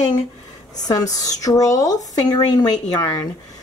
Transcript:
Some Stroll fingering weight yarn.